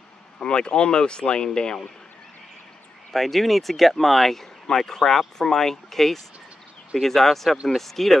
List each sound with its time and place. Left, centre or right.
0.4 s speech: centre
3.1 s speech: centre